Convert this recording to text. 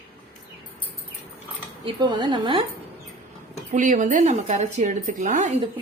இப்போ வந்து நம்ம புளியை வந்து நம்ம கரைச்சி எடுத்துக்கலாம். இந்த